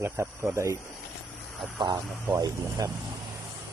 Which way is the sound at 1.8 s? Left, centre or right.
Right.